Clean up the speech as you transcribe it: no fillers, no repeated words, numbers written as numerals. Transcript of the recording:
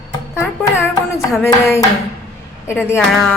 তারপরে আর কোনো ঝামেলাই নেই, এটা দিয়ে আরাম।